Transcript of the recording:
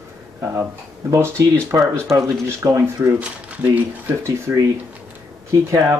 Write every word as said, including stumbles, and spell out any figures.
Uh, the most tedious part was probably just going through the fifty-three keycap.